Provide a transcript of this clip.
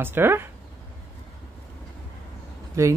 Monster.